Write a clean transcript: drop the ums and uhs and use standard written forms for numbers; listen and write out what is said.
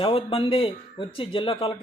యావత్ మంది వచ్చి జిల్లా కలెక్టర్.